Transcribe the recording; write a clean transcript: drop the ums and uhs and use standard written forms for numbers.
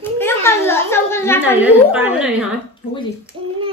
Nếu con lựa xong con ra con Cái này là hú. Con cái này hả? Hú cái gì?